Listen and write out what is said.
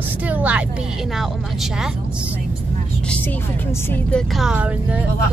Still like beating out on my chest. Just see if we can see the car and the.